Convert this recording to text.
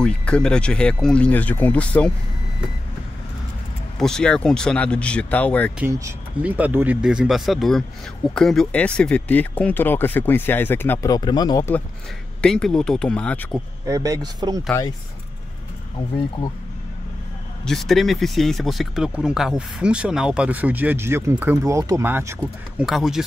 Câmera de ré com linhas de condução. Possui ar-condicionado digital, ar quente, limpador e desembaçador. O câmbio SVT com trocas sequenciais aqui na própria manopla. Tem piloto automático, airbags frontais. É um veículo de extrema eficiência, você que procura um carro funcional para o seu dia a dia, com câmbio automático, um carro de